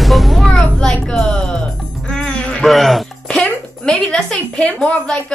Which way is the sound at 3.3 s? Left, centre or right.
Centre.